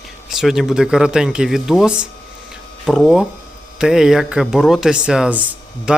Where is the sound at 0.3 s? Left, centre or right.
Centre.